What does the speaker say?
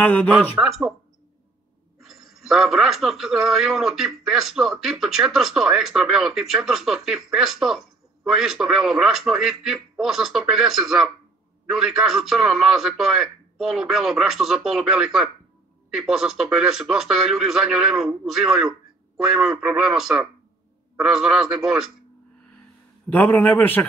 Da dođe. Brašno imamo tip 500, tip 400, ekstra belo tip 400, tip 500, to je isto belo brašno, i tip 850 za, ljudi kažu crno, malo se to je polubelo brašno za polubeli hleb. Tip 850, dosta ga ljudi u zadnje vreme uzimaju koji imaju problema sa raznorazne bolesti. Dobro, Nebojša.